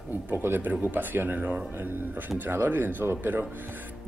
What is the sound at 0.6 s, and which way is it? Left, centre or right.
Speech, right.